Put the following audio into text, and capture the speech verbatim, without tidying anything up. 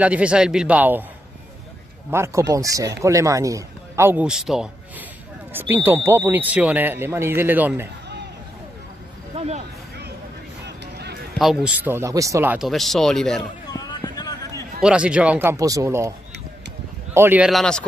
La difesa del Bilbao. Marco Ponce con le mani. Augusto. Spinto un po', punizione, le mani delle donne. Augusto da questo lato verso Oliver. Ora si gioca un campo solo. Oliver la nasconde.